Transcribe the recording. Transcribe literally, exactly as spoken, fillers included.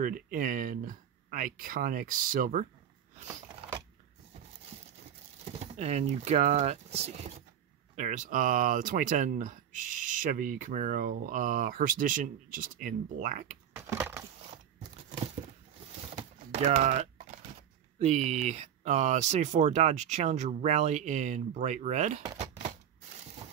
In iconic silver. And you got, let's see, there's uh, the twenty ten Chevy Camaro uh, Hearse Edition, just in black. Got the uh, seventy-four Dodge Challenger Rally in bright red.